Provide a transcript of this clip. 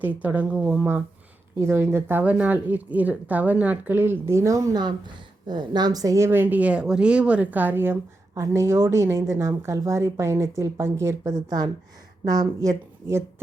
தொடங்குவோமா? இதோ இந்த தவ நாட்களில் தினம் நாம் செய்ய வேண்டிய ஒரே ஒரு காரியம் அன்னையோடு இணைந்து நாம் கல்வாரி பயணத்தில் பங்கேற்பது தான். நாம்.